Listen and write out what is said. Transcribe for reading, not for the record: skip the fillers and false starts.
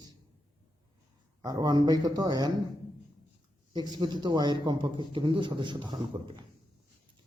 R one by কত? N. X ব্যতীত Y এর কমপক্ষে একটি বিন্দু সদস্য ধারণ করবে।